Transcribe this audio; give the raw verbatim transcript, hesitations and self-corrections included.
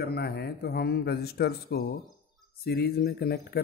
करना है तो हम रजिस्टर्स को सीरीज़ में कनेक्ट कर।